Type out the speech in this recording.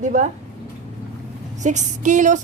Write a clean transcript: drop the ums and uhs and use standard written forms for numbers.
Di ba? 6 kilos.